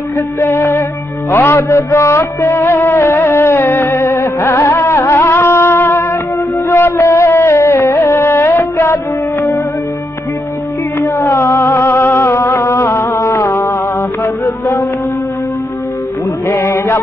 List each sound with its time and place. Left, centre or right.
0.4 s music: left
7.0 s music: left
11.0 s music: left
16.6 s chant: left